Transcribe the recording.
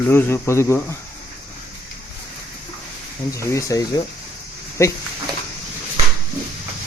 Loose పొదుగు, మంచి heavy size.